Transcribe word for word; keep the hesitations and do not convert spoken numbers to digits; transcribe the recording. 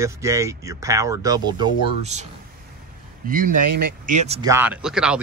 Lift gate, your power double doors, you name it, it's got it. Look at all